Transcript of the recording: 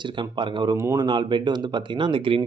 வச்சிருக்கான்னு பாருங்கள். ஒரு 3-4 பெட் வந்து பார்த்திங்கன்னா அந்த க்ரீன்.